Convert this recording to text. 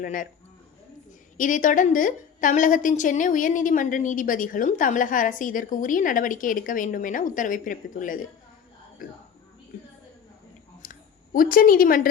இதைத் தொடர்ந்து தமிழகத்தின் சென்னை உயர்நீதிமன்ற நீதிபதிகளும் தமிழக அரசு இதற்கு உரிய நடவடிக்கை எடுக்க வேண்டும் என உத்தரவை பிறப்பித்துள்ளது. உச்ச நீதிமன்ற.